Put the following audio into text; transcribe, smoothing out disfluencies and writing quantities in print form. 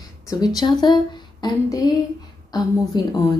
to each other and they are moving on.